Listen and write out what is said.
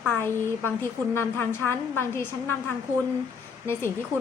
ไป บางทีคุณนำทางฉัน บางทีฉันนำทางคุณ ในสิ่งที่คุณ